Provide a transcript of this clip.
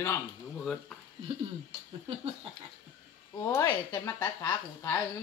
น้องหนูบ่เกิด โอ้ย แต่มาตัดขาขูดขา